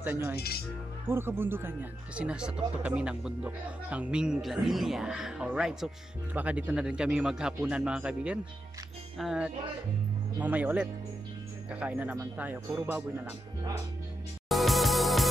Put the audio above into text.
Kita nyo ay puro kabundukan yan kasi nasa tuktok kami ng bundok ng Minglanilla. Alright, so baka dito na rin kami maghapunan, mga kaibigan. At mamaya ulit, kakain na naman tayo. Puro baboy na lang.